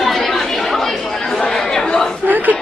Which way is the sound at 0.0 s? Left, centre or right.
Centre.